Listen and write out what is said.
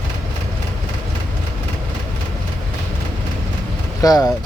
ก็